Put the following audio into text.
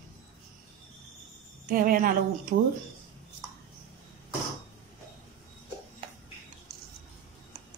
தேவையான அளவு உப்பு.